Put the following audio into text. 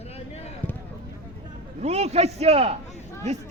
Рухайся! Не.